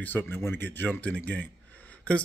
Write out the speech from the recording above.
Something that want to get jumped in the game. Because